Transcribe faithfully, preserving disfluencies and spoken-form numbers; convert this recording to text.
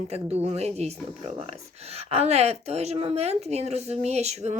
Так думає дійсно про вас. Але в той же момент він розуміє, що ви.